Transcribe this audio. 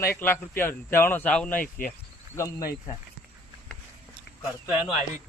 1 લાખ રૂપિયા જવાનો સાવ નહીં કે ગમે તે થાય. કરતો એનું આવી.